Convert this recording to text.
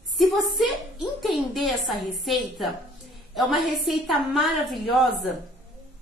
Se você entender essa receita, é uma receita maravilhosa.